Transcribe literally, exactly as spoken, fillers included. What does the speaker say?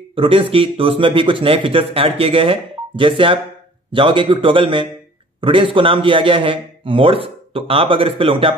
Routines की, तो उसमें भी कुछ नए फीचर्स ऐड किए गए हैं। जैसे आप जाओगे क्विक टॉगल में, रूटीन्स को नाम दिया गया है मोड्स, तो आप अगर इस पर लॉन्ग टैप।